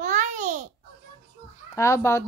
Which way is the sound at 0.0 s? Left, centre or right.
Right.